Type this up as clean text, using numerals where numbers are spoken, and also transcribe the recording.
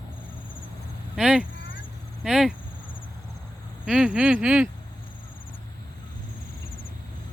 เฮ้ย เฮ้ย อืมอืมอืม